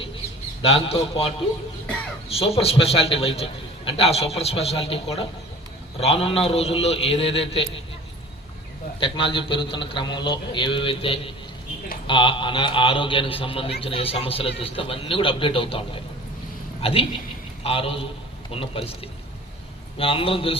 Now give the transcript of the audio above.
దాంతోపాటు super speciality వైద్యం. అంటే ఆ సూపర్ స్పెషాలిటీ కూడా రానున్న రోజుల్లో ఏదేదైతే టెక్నాలజీ పెరుగుతున్న క్రమంలో ఏవేవైతే ఆరోగ్యానికి సంబంధించిన ఏ సమస్యలు చూస్తే అవన్నీ కూడా అప్డేట్ అవుతూ ఉంటాయి. అది ఆ రోజు ఉన్న పరిస్థితి. మేమందరం తెలుసు.